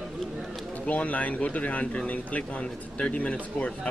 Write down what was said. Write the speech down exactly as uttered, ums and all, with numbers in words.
Go online, go to Rehan Training, click on it's a thirty minutes course.